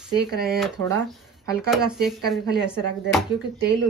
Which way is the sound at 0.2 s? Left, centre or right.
Right.